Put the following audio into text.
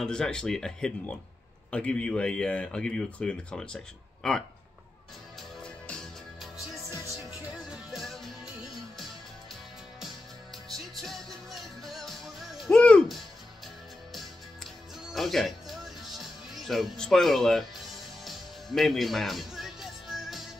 There's actually a hidden one. I'll give you a clue in the comment section. All right. She said she cared about me. She tried to make my world. Woo! Okay. So, spoiler alert, mainly in Miami.